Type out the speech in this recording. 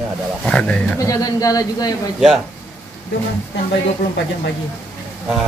Adalah. Ada ya. Penjagaan gala juga ya Pak? Ya. Itu standby 24 jam pagi.